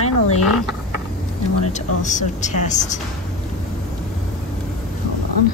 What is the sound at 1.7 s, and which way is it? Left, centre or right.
A woman's voice, left.